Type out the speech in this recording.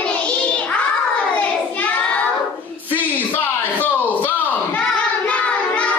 Eat all of this, yo! Fee, fi, fo, fum! No, no, no.